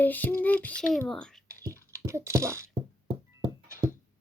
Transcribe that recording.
Şimdi bir şey var. Kötü var.